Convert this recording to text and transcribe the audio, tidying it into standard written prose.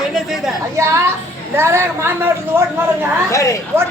என்ன செய்த? ஐயா, நேரா எங்க மாமியார் இருந்து ஓட்டு மாறுங்க. சரி. ஓட்டு.